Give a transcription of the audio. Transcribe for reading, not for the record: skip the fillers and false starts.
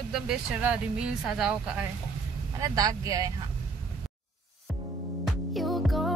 ᱮᱠᱫᱚᱢ ᱵᱮᱥ ᱪᱮᱦᱨᱟ ᱨᱤᱢᱤᱞ ᱥᱟᱡᱟᱣ ᱠᱟᱜᱼᱟᱭ, ᱢᱟᱱᱮ ᱫᱟᱜ ᱜᱮᱭᱟᱭ ᱦᱟᱸᱜ᱾